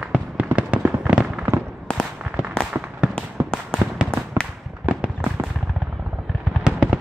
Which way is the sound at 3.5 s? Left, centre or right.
Centre.